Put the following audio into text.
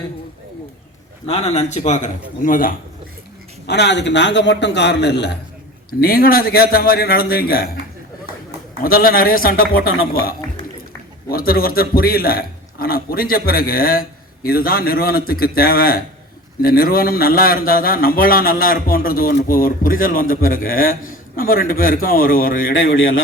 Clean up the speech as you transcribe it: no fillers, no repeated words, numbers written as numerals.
நானும் நினச்சி பார்க்குறேன், உண்மைதான். ஆனால் அதுக்கு நாங்கள் மட்டும் காரணம் இல்லை, நீங்களும் அதுக்கேற்ற மாதிரி நடந்தீங்க. முதல்ல நிறைய சண்டை போட்டோம் நம்ம, ஒருத்தர் ஒருத்தர் புரியல. ஆனால் புரிஞ்ச பிறகு இதுதான் நிறுவனத்துக்கு தேவை, இந்த நிறுவனம் நல்லா இருந்தால் தான் நம்மளாம் நல்லா இருப்போன்றது ஒன்று ஒரு புரிதல் வந்த பிறகு நம்ம ரெண்டு பேருக்கும் ஒரு இடைவெளியெல்லாம்.